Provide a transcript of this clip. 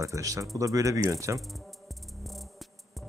Arkadaşlar. Bu da böyle bir yöntem.